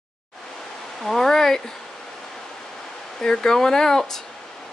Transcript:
All right, they're going out.